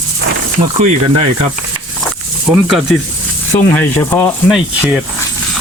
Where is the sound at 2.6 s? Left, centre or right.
Centre.